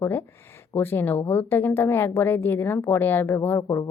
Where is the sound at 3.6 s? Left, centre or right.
Left.